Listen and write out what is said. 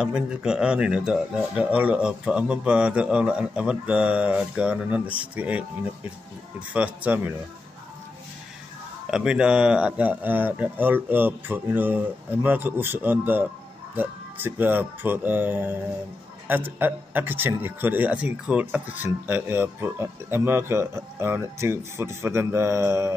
I mean, the all of I remember the all I went the Ghana 68, in first time. I mean, the all up, America also on the put action, I think called action, America to for them the.